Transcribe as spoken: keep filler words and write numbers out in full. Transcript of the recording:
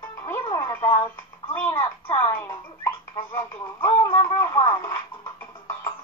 We learn about cleanup time. Presenting rule number one.